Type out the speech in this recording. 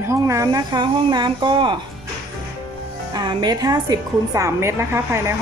ห้องน้ำนะคะ ห้องน้ำก็1.50 เมตรคูณ3 เมตรนะคะ ภายใน